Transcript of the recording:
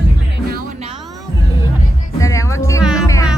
หนาวหนาว แสดงว่าคิงคือแม่